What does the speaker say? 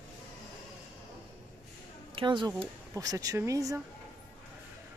15 € pour cette chemise.